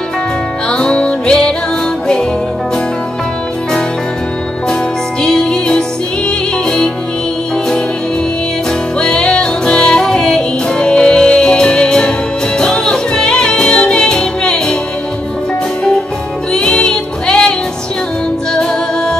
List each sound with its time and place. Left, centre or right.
0.7 s music: centre
5.2 s music: centre
9.0 s music: centre
16.5 s music: centre